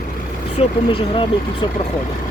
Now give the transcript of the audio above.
Все поміж граблики, все проходить.